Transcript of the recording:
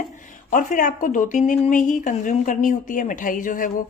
और फिर आपको 2-3 दिन में ही कंज्यूम करनी होती है मिठाई जो है वो।